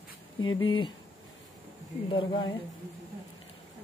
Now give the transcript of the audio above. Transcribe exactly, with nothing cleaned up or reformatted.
ये भी दरगाह है।